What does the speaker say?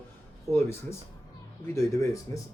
Olabilirsiniz. Videoyu da beğenirsiniz.